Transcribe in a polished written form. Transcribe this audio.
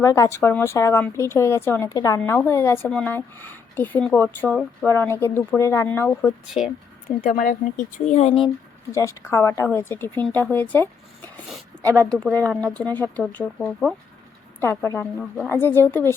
আবার কাজকর্ম সারা কমপ্লিট হয়ে গেছে, অনেকে রান্নাও হয়ে গেছে মনে হয়, টিফিন করছো, আবার অনেকে দুপুরে রান্নাও হচ্ছে, কিন্তু আমার এখন কিছুই হয়নি, জাস্ট খাওয়াটা হয়েছে, টিফিনটা হয়েছে। এবার দুপুরে রান্নার জন্য সব তোড়জোড় করবো, তারপর রান্না হবে। আজ যেহেতু বেশি।